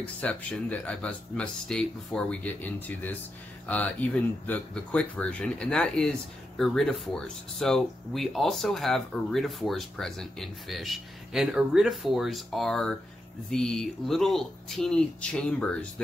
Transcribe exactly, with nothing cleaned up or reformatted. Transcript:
Exception that I must, must state before we get into this, uh, even the, the quick version, and that is iridophores. So we also have iridophores present in fish, and iridophores are the little teeny chambers that